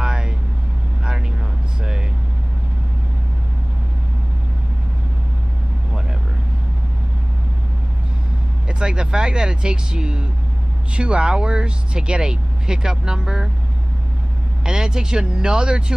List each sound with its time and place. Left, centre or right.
0.0 s vehicle: centre
8.6 s speech: centre
14.6 s speech: centre